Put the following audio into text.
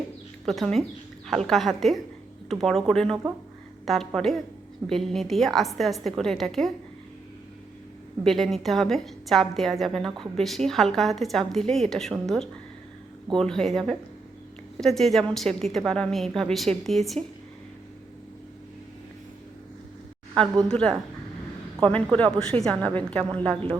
প্রথমে হালকা হাতে একটু বড় করে নেব, তারপরে বেলনি দিয়ে আস্তে আস্তে করে এটাকে বেলে নিতে হবে। চাপ দেওয়া যাবে না খুব বেশি, হালকা হাতে চাপ দিলেই এটা সুন্দর গোল হয়ে যাবে। এটা যে যেমন শেপ দিতে পারো, আমি এইভাবে শেপ দিয়েছি। আর বন্ধুরা, কমেন্ট করে অবশ্যই জানাবেন কেমন লাগলো।